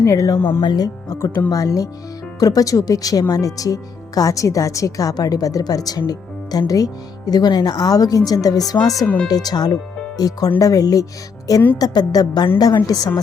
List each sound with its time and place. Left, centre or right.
0.0 s speech: left
0.3 s speech: left
0.6 s speech: left
1.1 s speech: left
9.2 s a woman's voice: left
10.2 s speech: left
11.8 s a woman's voice: left
12.5 s a woman's voice: left